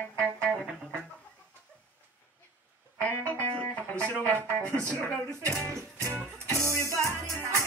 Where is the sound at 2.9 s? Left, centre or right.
Left.